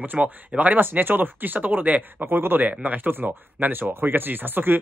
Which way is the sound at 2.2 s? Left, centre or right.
Right.